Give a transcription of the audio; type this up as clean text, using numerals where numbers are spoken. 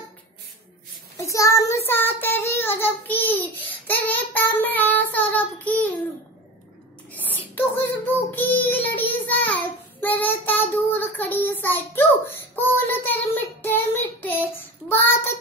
शान सा तेरी अरब की, तेरे पे मैं सरब की। तू खुशबू की लड़ी सा, मेरे ते दूर खड़ी सा, क्यों बोल तेरे मिठे मिठे बात।